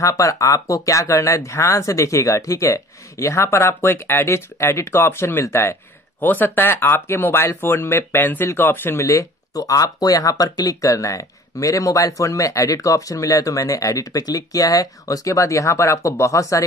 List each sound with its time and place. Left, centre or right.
0.0 s speech: left
9.0 s speech: left